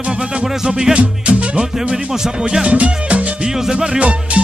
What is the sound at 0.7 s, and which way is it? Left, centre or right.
Speech, centre.